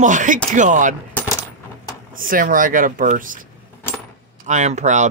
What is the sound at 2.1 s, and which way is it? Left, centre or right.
Speech, right.